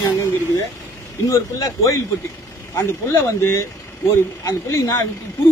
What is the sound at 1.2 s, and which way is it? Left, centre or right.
Speech, left.